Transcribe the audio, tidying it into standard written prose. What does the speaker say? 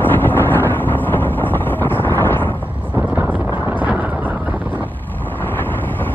(no speech)